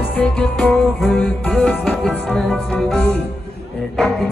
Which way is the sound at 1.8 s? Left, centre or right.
Centre.